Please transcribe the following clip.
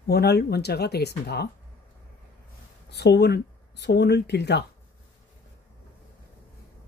원할 원자가 되겠습니다. 소원을 빌다.